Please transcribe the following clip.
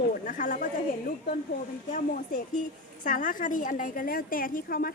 สถ์นะคะเราก็จะเห็นรูปต้นโพเป็นแก้วโมเสกที่สารคดีอันใดก็แล้วแต่ที่เข้ามา